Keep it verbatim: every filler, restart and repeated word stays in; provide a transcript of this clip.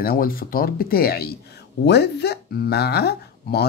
أتناول الفطار بتاعي، with مع my.